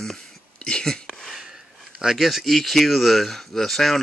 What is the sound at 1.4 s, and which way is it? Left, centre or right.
Speech, centre.